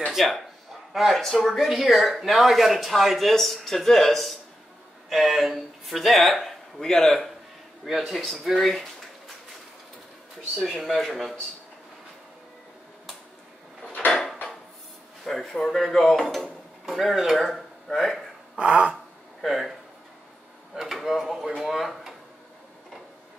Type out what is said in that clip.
Yeah. All right, so we're good here. Now I got to tie this to this, and for that we gotta take some very precision measurements. Okay, so we're gonna go from there to there, right? Uh-huh. Okay, that's about what we want.